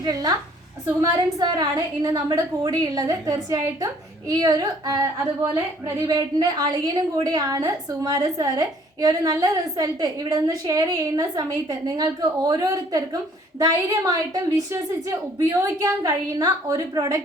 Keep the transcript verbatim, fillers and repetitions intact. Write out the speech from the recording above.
ഉള്ള സുകുമാരൻ സാറാണ് ഇന്ന് നമ്മുടെ കൂടെയുള്ളത്. തീർച്ചയായിട്ടും ഈ ഒരു ആ, അതുപോലെ പ്രദീപേട്ടന്റെ അളിയനും കൂടിയാണ് സുകുമാരൻ സാറ്. ഈ ഒരു നല്ല റിസൾട്ട് ഇവിടെ നിന്ന് ഷെയർ ചെയ്യുന്ന സമയത്ത് നിങ്ങൾക്ക് ഓരോരുത്തർക്കും ധൈര്യമായിട്ടും വിശ്വസിച്ച് ഉപയോഗിക്കാൻ കഴിയുന്ന ഒരു പ്രൊഡക്റ്റ്.